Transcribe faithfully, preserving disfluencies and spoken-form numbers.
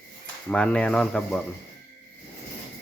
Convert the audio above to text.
มันแน่นอนครับบอก